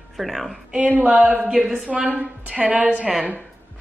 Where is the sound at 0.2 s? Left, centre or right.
Centre.